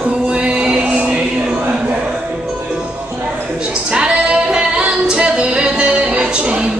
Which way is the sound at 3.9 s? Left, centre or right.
Centre.